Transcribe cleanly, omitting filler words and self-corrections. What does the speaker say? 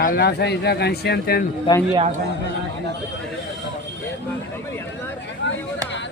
ಅಲ್ಲ, ಇದ ಗಣಸಿ ಅಂತೇನು ತಂಗಿ.